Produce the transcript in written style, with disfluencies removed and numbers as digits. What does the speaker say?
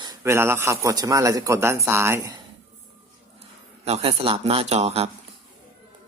เวลาเราขับกดใช่ไหมเราจะกดด้านซ้าย เราแค่สลับหน้าจอครับ